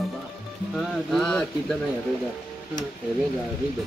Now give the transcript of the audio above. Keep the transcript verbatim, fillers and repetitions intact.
Ah, Ah, aqui também, é verdade. É verdade, arriba.